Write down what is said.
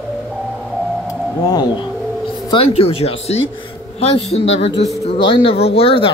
Whoa. Thank you, Jesse. I never wear that.